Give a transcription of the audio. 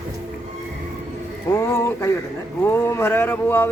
Om കൈകെട്ടല്ലേ. Om Hara Hara ഭൂവാ.